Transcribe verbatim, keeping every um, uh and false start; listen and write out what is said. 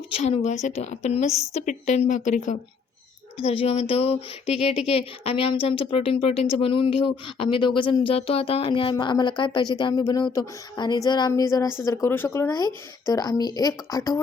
छान वास येतो, आपण मस्त पिठलं भाकरी खाऊ. तर जीवा म्हणतो, हो ठीक आहे ठीक आहे, आम्ही आमचं आमचं प्रोटीन प्रोटीनचं बनवून घेऊ, आम्ही दोघंजण जातो आता आणि आम आम्हाला काय पाहिजे ते आम्ही बनवतो. आणि जर आम्ही जर असं जर करू शकलो नाही तर आम्ही एक आठवडा.